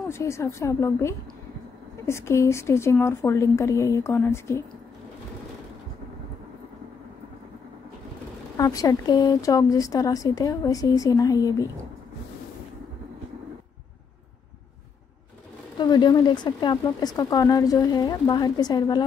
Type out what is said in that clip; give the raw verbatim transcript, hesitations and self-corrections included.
उसी हिसाब से आप लोग भी इसकी स्टिचिंग और फोल्डिंग करिए ये कॉर्नर्स की। आप शर्ट के चौक जिस तरह सीते हैं वैसे ही सीना है ये भी। तो वीडियो में देख सकते हैं आप लोग, इसका कॉर्नर जो है बाहर के साइड वाला।